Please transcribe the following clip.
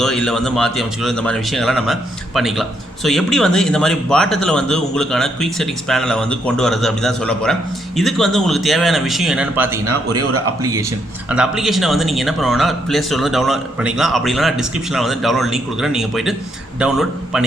இல்லை வந்து மாற்றி அமைச்சிக்கிறதோ, இந்த மாதிரி விஷயங்களை நம்ம பண்ணிக்கலாம். ஸோ எப்படி வந்து இந்த மாதிரி பாட்டத்தில் வந்து உங்களுக்கான குயிக் செட்டிங்ஸ் பேனலை வந்து கொண்டு வரது அப்படின்னு தான் சொல்ல போகிறேன். இதுக்கு வந்து உங்களுக்கு தேவையான விஷயம் என்னென்னு பார்த்தீங்கன்னா ஒரே ஒரு அப்ளிகேஷன். அந்த அப்ளிகேஷனை வந்து நீங்கள் என்ன பண்ணுவோம்னா ப்ளே ஸ்டோரில் வந்து டவுன்லோட் பண்ணிக்கலாம். அப்படி இல்லைனா டிஸ்கிரிப்ஷனில் வந்து டவுன்லோட் லிங்க் கொடுக்குறேன், நீங்கள் போயிட்டு டவுன்லோட் பண்ணி.